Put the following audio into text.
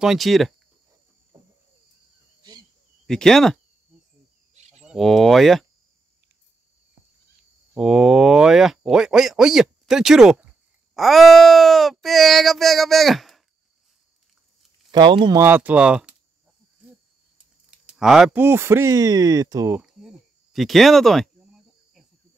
Tony tira. Pequena? Olha. Olha. Olha, olha, olha. Tirou. Ah, pega, pega, pega. Caiu no mato lá. Ai, pro frito. Pequena, Tony?